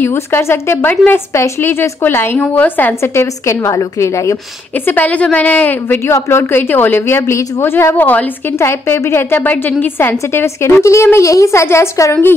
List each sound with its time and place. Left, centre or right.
0.0 s a woman's voice: left
2.3 s a woman's voice: centre
3.0 s a woman's voice: left
4.8 s a woman's voice: left
8.5 s a woman's voice: left